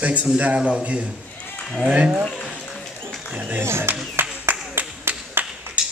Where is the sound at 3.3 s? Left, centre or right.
Right.